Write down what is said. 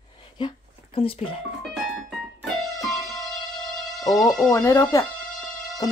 Ja, kan du spille? Og ordner opp, ja. Kan